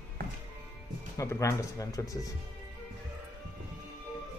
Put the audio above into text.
Not the grandest of entrances.